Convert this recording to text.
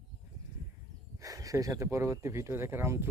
সেই সাথে পরবর্তী ভিডিও দেখার আমন্ত্রণ।